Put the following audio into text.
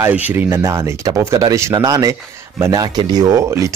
28. Kitapofika tarehe 28 maana yake ndio.